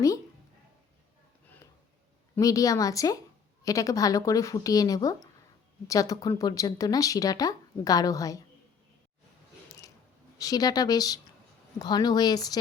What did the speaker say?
আমি মিডিয়াম আঁচে এটাকে ভালো করে ফুটিয়ে নেব যতক্ষণ পর্যন্ত না শিরাটা গাঢ় হয়। শিরাটা বেশ ঘন হয়ে এসছে।